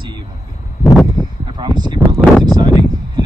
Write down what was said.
See you happy. I promise to keep our lives exciting and